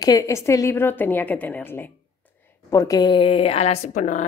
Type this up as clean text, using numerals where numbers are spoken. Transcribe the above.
Que este libro tenía que tenerle, porque bueno,